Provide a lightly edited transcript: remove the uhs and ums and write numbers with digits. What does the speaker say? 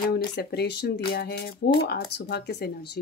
उन्हें सेपरेशन दिया है, वो आज सुबह किस एनर्जी।